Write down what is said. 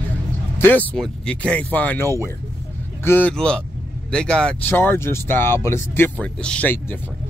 This one you can't find nowhere. Good luck. They got Charger style, but it's different. It's shaped different.